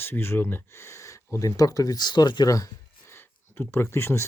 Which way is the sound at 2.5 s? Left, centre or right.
Left.